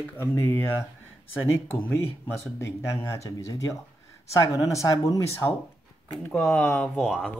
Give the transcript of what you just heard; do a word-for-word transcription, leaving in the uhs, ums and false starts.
Âm ly uh, Zenith của Mỹ mà Xuân Đỉnh đang uh, chuẩn bị giới thiệu. Size của nó là size bốn mươi sáu, cũng có vỏ.